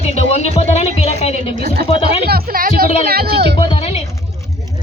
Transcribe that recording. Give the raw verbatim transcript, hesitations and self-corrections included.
తింటే వంగిపోతారని, బీరకాయ తింటే బిసుకుపోతారని, చిక్కుడుకాయ తింటే చిక్కిపోతారని.